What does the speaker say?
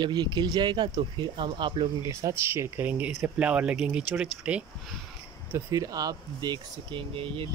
जब ये खिल जाएगा तो फिर हम आप लोगों के साथ शेयर करेंगे। इस पर फ्लावर लगेंगे छोटे छोटे, तो फिर आप देख सकेंगे। ये।